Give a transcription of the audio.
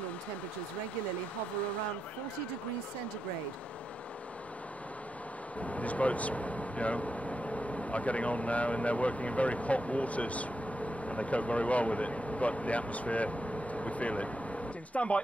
Temperatures regularly hover around 40 degrees centigrade. These boats, you know, are getting on now and they're working in very hot waters and they cope very well with it, but the atmosphere, we feel it. Stand by.